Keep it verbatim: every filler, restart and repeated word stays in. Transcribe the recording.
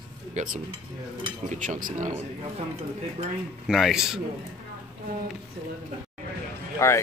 Got some, some good chunks in that one. Y'all coming for the pig brain? Nice. All right.